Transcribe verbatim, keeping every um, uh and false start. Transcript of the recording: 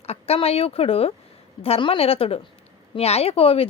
అక్కమయూఖుడు ధర్మనిరతుడు, న్యాయకోవిదుడు.